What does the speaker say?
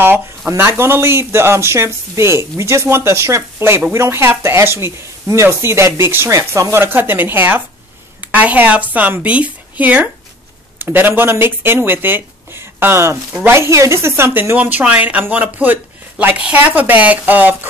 I'm not going to leave the shrimps big. We just want the shrimp flavor. We don't have to actually, you know, see that big shrimp. So I'm going to cut them in half. I have some beef here that I'm going to mix in with it. Right here, this is something new I'm trying. I'm going to put like half a bag of